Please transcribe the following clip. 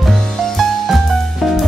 (no speech)